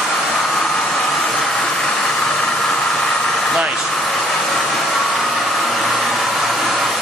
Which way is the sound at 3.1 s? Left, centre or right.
Centre.